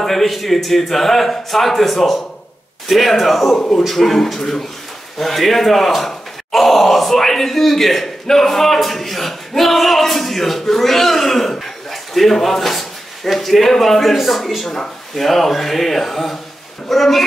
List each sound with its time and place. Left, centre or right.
0.0 s a man's voice: centre
3.5 s speech: left
3.8 s a man's voice: centre